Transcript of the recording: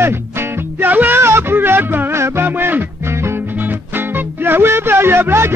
Yawe okure gbọ̀n ẹ̀ bá mọ́. Yawe bẹ̀ yẹ bla.